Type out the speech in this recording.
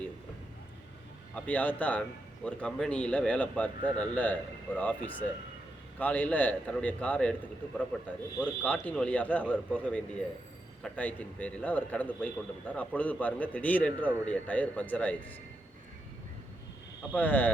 இருக்கிறோம். அப்படியாகத்தான் ஒரு கம்பெனியில் வேலை பார்த்த நல்ல ஒரு ஆஃபீஸர் காலையில் தன்னுடைய காரை எடுத்துக்கிட்டு புறப்பட்டார். ஒரு காட்டின் வழியாக அவர் போக வேண்டிய கட்டாயத்தின் பேரில் அவர் கடந்து போய் கொண்டிருந்தார். அப்பொழுது பாருங்கள், திடீரென்று அவருடைய டயர் பஞ்சர் ஆயிடுச்சு. அப்போ